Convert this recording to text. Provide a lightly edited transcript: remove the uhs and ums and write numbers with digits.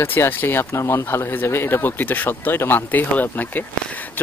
কাছে আসলেই আপনার মন ভালো হয়ে যাবে, এটা প্রকৃত সত্য, এটা মানতেই হবে আপনাকে।